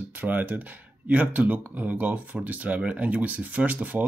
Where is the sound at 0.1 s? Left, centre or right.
Right.